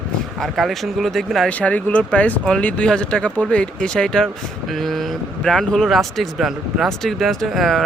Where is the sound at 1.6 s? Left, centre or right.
Left.